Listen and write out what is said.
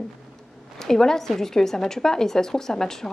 Et voilà, c'est juste que ça matche pas, et ça se trouve, ça matchera.